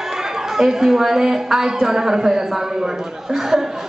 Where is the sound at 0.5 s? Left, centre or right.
Centre.